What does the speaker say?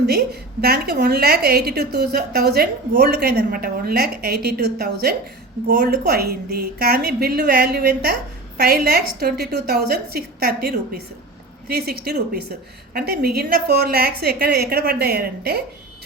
ఉంది, దానికి 1,82,000 గోల్డ్కి అయిందనమాట. 1,82,000 గోల్డ్కు అయ్యింది. కానీ బిల్లు వాల్యూ ఎంత? 5,22,630 rupees, 360 rupees. అంటే మిగిలిన 4 ల్యాక్స్ ఎక్కడ పడ్డాయంటే?